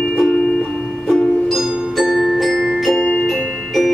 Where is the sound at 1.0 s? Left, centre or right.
Centre.